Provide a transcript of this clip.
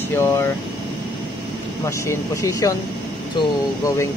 Your machine position to going.